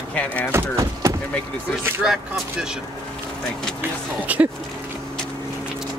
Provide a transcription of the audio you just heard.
Can't answer and make a decision. Who's the direct competition? Thank you. Yes.